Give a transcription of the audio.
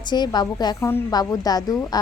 বাবুকে এখন বাবুর দাদু।